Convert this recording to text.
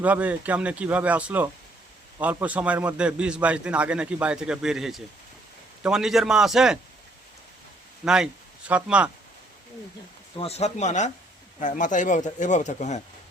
কিভাবে কেমনে কিভাবে আসলো, অল্প সময়ের মধ্যে 20-22 দিন আগে নাকি বাড়ি থেকে বের হয়েছে। তোমার নিজের মা আছে? নাই? সৎমা? তোমার সৎমা না? হ্যাঁ, মাথা এভাবে এভাবে থাকো। হ্যাঁ।